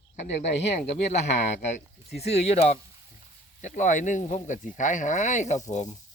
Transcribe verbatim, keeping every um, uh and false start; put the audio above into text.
คันอยากได้แห้งก็เม็ดละห้าก็สิซื้ออยู่ดอก จักร้อยหนึ่งผมก็สิขายหายครับผม